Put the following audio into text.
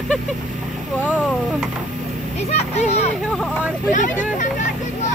Wow. His hat fell off. Oh, I'm pretty good.